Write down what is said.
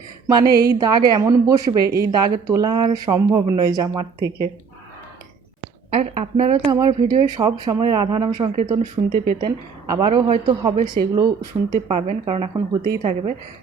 মানে এই দাগ এমন বসবে, এই দাগ তোলা আর সম্ভব নয় জামার থেকে। আর আপনারা তো আমার ভিডিওয়ে সব সময় রাধানাম সংকীর্তন শুনতে পেতেন, আবারও হয়তো হবে, সেগুলোও শুনতে পাবেন, কারণ এখন হতেই থাকবে।